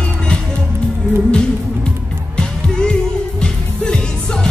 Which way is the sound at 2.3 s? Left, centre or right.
Centre.